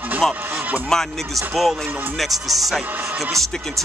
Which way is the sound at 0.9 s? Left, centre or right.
Centre.